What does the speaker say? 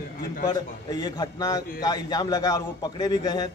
जिन पर ये घटना का इल्ज़ाम लगा और वो पकड़े भी गए हैं।